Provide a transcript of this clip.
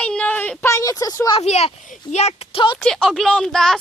No, panie Czesławie, jak to ty oglądasz,